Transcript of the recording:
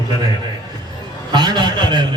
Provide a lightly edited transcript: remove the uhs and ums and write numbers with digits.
ಹಾಡು ಹಾಕ್ತಾರೆ.